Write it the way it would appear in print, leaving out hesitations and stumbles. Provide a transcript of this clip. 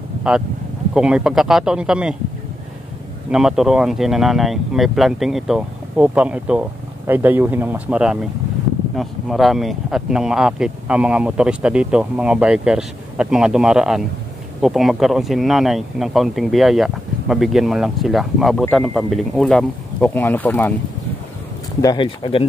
At kung may pagkakataon kami na maturuan si nanay, may planting ito upang ito ay dayuhin ng mas marami, at nang maakit ang mga motorista dito, mga bikers at mga dumaraan, upang magkaroon si nanay ng kaunting biyaya, mabigyan man lang sila, maabutan ng pambiling ulam o kung ano pa man. Dahil sa kagandahan.